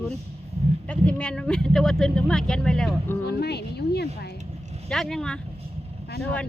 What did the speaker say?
จักสิแม่นบ่แม่น แต่ว่าตื่นขึ้นมาเขียนไว้แล้ว ต้นไม้นี่อยู่เฮียนไผ จักยังวะ แต่ว่า